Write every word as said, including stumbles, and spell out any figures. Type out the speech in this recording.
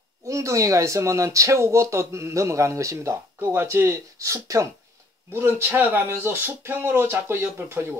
웅덩이가 있으면은 채우고 또 넘어가는 것입니다. 그와 같이 수평, 물은 채워가면서 수평으로 자꾸 옆을 퍼지고.